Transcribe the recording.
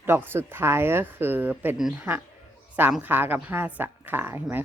ดอกสุดท้ายก็คือเป็นห้า สามขากับห้าขาใช่ไหม